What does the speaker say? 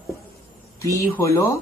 P হলো।